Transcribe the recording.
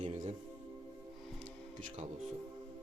Güç kablosu.